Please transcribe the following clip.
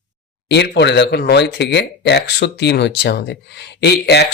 এরপরে দেখো 9 থেকে 103 হচ্ছে আমাদের। এই।